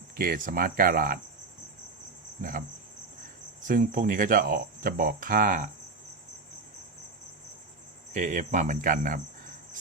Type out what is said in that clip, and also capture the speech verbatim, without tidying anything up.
Gauge Smart Garage นะครับ ซึ่งพวกนี้ก็จะออกจะบอกค่า AF มาเหมือนกันนะครับ